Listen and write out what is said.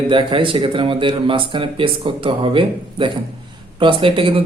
দেখাই, সেক্ষেত্রে আমাদের মাঝখানে প্রেস করতে হবে। দেখেন টর্চ লাইটটা কিন্তু।